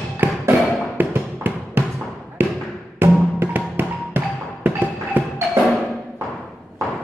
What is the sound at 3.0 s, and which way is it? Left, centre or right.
Music, right.